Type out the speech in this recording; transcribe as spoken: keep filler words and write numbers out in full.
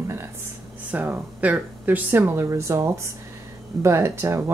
Minutes. So they're, they're similar results, but uh,